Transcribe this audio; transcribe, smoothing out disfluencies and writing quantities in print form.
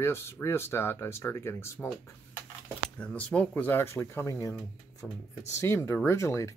rheostat, I started getting smoke. And the smoke was actually coming in from, it seemed originally to